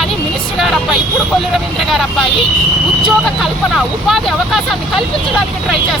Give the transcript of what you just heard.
కానీ మినిస్టర్ గారు అబ్బాయి, ఇప్పుడు కొల్లు రవీంద్ర గారు అబ్బాయి ఉద్యోగ కల్పన, ఉపాధి అవకాశాన్ని కల్పించడానికి ట్రై చేస్తారు.